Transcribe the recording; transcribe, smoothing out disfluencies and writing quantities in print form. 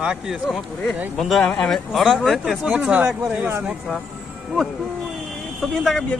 কি স্মুথ। বন্ধু, আমি ওরা স্মুথ। একবারে। স্মুথ। তুমি তাকে বিয়ে।